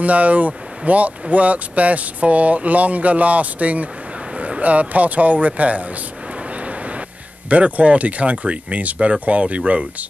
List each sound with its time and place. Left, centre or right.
0.0 s speech: right
7.4 s speech: right